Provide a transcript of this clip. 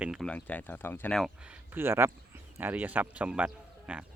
เป็นกำลังใจเต่าทอง Channel เพื่อรับอริยทรัพย์สมบัตินะ